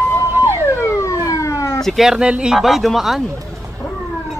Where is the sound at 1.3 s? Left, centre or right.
Left.